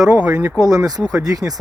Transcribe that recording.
Дорога і ніколи не слухати їхні.